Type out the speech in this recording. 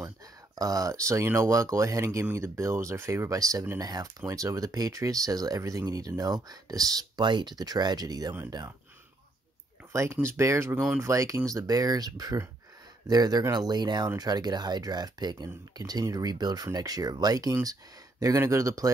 So you know what? Go ahead and give me the Bills. They're favored by 7.5 points over the Patriots. Says everything you need to know, despite the tragedy that went down. Vikings, Bears. We're going Vikings. The Bears, they're going to lay down and try to get a high draft pick and continue to rebuild for next year. Vikings, they're going to go to the